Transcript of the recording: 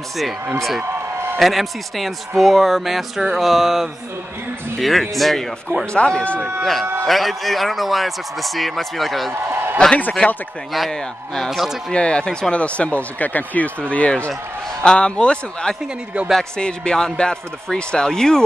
MC. MC. Yeah. And MC stands for Master of Beards. There you go. Of course, obviously. Yeah. I don't know why it starts with a C. It must be like a I think it's a Celtic thing. Yeah. Celtic? Yeah. I think it's one of those symbols that got confused through the years. Yeah. Well, listen, I think I need to go backstage and be on bat for the freestyle. You